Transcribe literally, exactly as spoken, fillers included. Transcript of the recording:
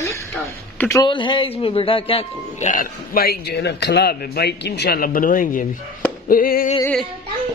Petrol है इसमें बेटा, क्या करूं यार, बाइक जो है ना खराब है, बाइक इंशाल्लाह बनवाएंगे अभी। ए, ए, ए, ए।